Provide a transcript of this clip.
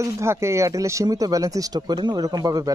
যদি থাকে এয়ারটেলে সীমিত ব্যালেন্স স্টক করেন, ওইরকমভাবে।